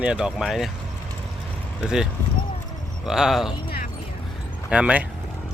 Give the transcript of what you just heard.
เนี่ยดอกไม้เนี่ย ดูสิ ว้าว งามดีอะ งามไหม?